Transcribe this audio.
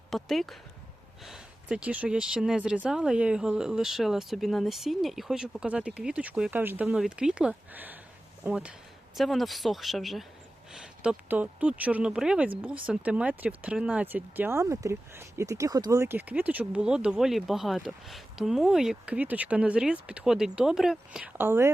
Патик. Це ті, що я ще не зрізала, я його лишила собі на насіння і хочу показати квіточку, яка вже давно відквітла. От, це вона всохша вже. Тобто тут чорнобривець був сантиметрів 13 в діаметрі, і таких от великих квіточок було доволі багато. Тому як квіточка на зріз підходить добре, але